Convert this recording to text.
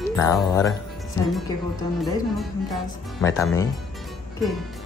Na hora. Saímos o quê? Voltando 10 minutos em casa. Mas também? O quê?